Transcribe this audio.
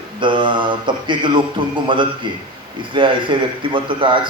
तबके के लोग थे, उनको मदद की। इसलिए ऐसे व्यक्तिमत्व का आज।